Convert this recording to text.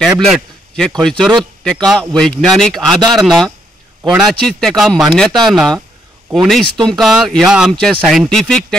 Tablet जे खंयसरूच तेका वैज्ञानीक आदार ना, कोणाचीच तेका मान्यता ना, कोणीच तुमकां ह्या आमचे सायंटिफीक.